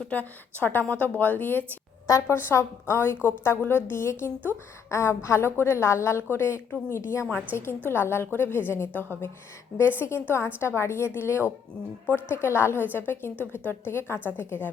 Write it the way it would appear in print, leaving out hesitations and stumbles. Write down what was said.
ছটা মতো বল দিয়েছি। তারপর সব ওই কোপ্তাগুলো দিয়ে কিন্তু ভালো করে লাল লাল করে একটু মিডিয়াম আঁচে কিন্তু লাল লাল করে ভেজে নিতে হবে। বেশি কিন্তু আঁচটা বাড়িয়ে দিলে ওপর থেকে লাল হয়ে যাবে, কিন্তু ভেতর থেকে কাঁচা থেকে যাবে।